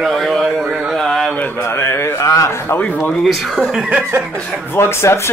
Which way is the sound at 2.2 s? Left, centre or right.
Left.